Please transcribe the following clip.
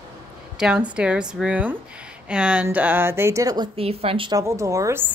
Downstairs room, and they did it with the French double doors.